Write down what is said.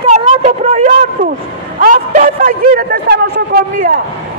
Καλά το προϊόν τους. Αυτό θα γίνεται στα νοσοκομεία.